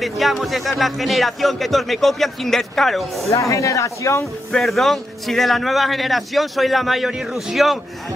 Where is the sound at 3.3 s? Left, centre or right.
Left.